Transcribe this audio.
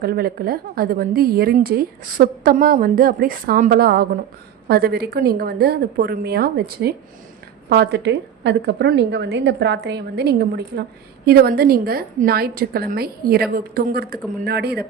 அகல் விளக்கில் அது வந்து எரிஞ்சு சுத்தமாக வந்து அப்படியே சாம்பலாக ஆகணும். அது வரைக்கும் நீங்கள் வந்து அதை பொறுமையாக வச்சு பார்த்துட்டு அதுக்கப்புறம் நீங்கள் வந்து இந்த பிரார்த்தனையை வந்து நீங்கள் முடிக்கலாம். இதை வந்து நீங்கள் ஞாயிற்றுக்கிழமை இரவு தூங்குறதுக்கு முன்னாடி இதை